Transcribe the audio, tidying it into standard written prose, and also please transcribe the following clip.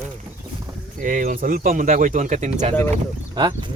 ಏ, ಒಂದ್ ಸ್ವಲ್ಪ ಮುಂದಾಗೋಯ್ತು ಅನ್ಕತೀನಿ ಚಾಂದಿನಿ. ಹಾ.